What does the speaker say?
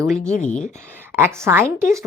দেউলগিরির এক সায়েন্টিস্ট।